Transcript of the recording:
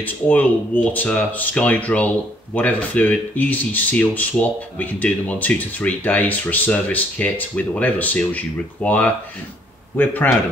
It's oil, water, Skydrol, whatever fluid, easy seal swap. We can do them on 2 to 3 days for a service kit with whatever seals you require. We're proud of